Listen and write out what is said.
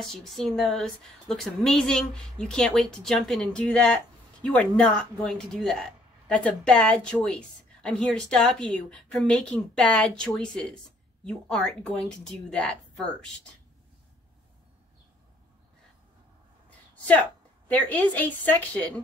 You've seen those. Looks amazing. You can't wait to jump in and do that. You are not going to do that. That's a bad choice. I'm here to stop you from making bad choices. You aren't going to do that first. So there is a section.